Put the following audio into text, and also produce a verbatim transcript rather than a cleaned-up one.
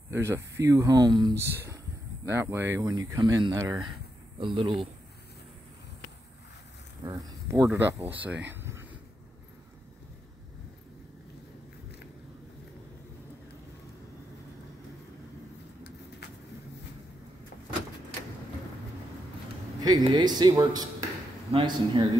There's a few homes that way when you come in that are a little or boarded up, we'll say. Okay, the A C works nice in here.